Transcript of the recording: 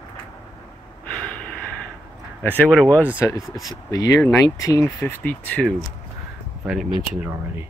I say what it was. It's the year 1952, if I didn't mention it already.